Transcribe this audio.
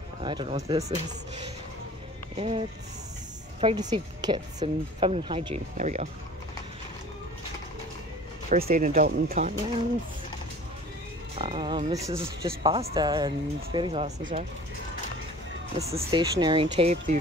I don't know what this is. It's pregnancy kits and feminine hygiene. There we go. First aid and adult incontinence. This is just pasta and spaghetti sauce and stuff. This is stationery and tape, the